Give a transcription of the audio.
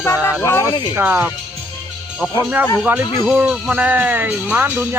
নমস্কাৰ। অসমীয়াৰ ভোগালী বিহুৰ মানে ইমান ধুনীয়া।